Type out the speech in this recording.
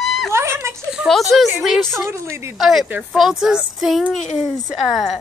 Why am I keep on Balto's Okay, we totally need to get their fence Balto's thing is,